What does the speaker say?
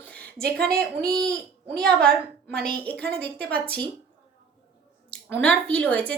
যেখানে উনি আবার মানে এখানে দেখতে পাচ্ছি ওনার ফিল হয়েছে।